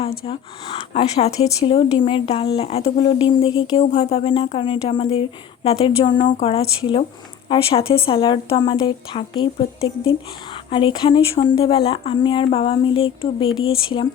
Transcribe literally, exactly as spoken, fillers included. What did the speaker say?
ভাজা, আর সাথে ছিল ডিমের ডালনা। এতগুলো ডিম দেখে কেউ ভয় পাবে না, কারণ এটা আমাদের রাতের জন্য করা ছিল। আর সাথে স্যালাড তো আমাদের থাকেই প্রত্যেক দিন। আর এখানে সন্ধেবেলা আমি আর বাবা মিলে একটু বেরিয়েছিলাম।